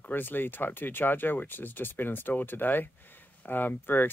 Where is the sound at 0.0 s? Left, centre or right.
Left.